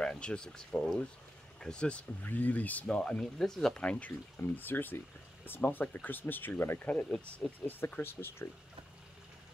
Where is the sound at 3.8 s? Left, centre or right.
Left.